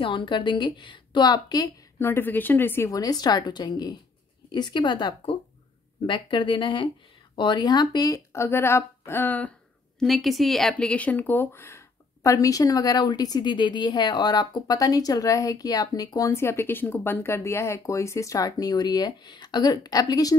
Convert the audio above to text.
On कर देंगे तो आपके नोटिफिकेशन रिसीव होने स्टार्ट हो जाएंगे। इसके बाद आपको बैक कर देना है और यहाँ पे अगर आप ने किसी एप्लीकेशन को परमिशन वगैरह उल्टी सीधी दे दी है और आपको पता नहीं चल रहा है कि आपने कौन सी एप्लीकेशन को बंद कर दिया है, कोई सी स्टार्ट नहीं हो रही है, अगर एप्लीकेशन।